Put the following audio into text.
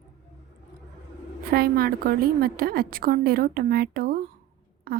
Fry ಮಾಡ್ಕೊಳ್ಳಿ. ಮತ್ತು ಹಚ್ಕೊಂಡಿರೋ tomato.